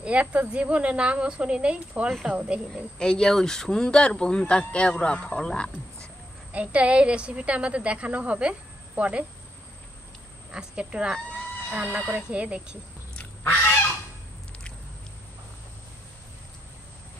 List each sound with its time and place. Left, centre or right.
0.0 s a woman's voice: right
3.0 s speech: centre
6.5 s a woman's voice: right
10.5 s a woman's voice: centre
13.2 s goose: left